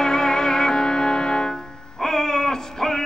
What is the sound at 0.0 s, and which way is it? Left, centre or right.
Music, left.